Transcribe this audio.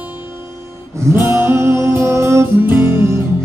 Love me.